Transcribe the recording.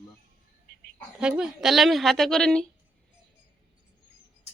থাকবে? তাহলে আমি হাতে করে নিই।